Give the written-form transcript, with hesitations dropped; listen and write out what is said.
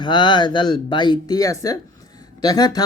হাযাল বাইতি আছে। তো এখানে।